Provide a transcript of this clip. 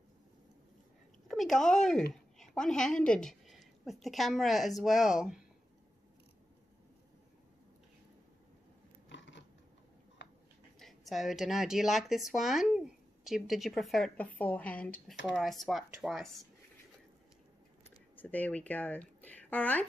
Look at me go, one-handed with the camera as well. So I don't know, do you like this one? Did you prefer it beforehand, before I swiped twice? So there we go. All right.